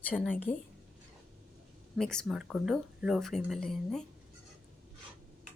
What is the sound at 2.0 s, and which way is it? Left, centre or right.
Speech, centre.